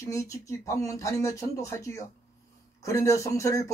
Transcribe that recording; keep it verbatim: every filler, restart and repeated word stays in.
집집 방문 다니며 전도하지요. 그런데 성서를.